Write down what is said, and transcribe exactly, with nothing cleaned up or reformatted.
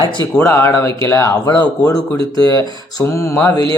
Match கூட ஆட வைக்கல. அவ்வளோ கோடு கொடுத்து சும்மா வெளியே.